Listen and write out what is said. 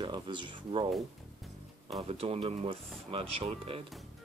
Of his role, I've adorned him with large shoulder pad.